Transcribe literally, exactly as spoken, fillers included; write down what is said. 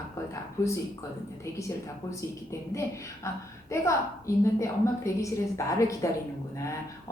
그걸 다 볼 수 있거든요. 대기실을 다 볼 수 있기 때문에 아, 때가 있는데 엄마 대기실에서 나를 기다리는구나.